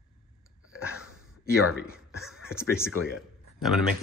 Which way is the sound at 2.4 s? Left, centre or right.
Centre.